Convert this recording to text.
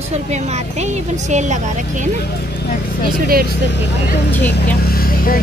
100 रुपये में आते हैं, ये अपन सेल लगा रखी है ना, ये 150 रुपये का। ठीक है।